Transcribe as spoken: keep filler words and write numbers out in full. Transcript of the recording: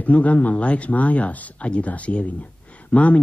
Nu gan man laiks mājās, aģitās Ieviņa. Māmiņa.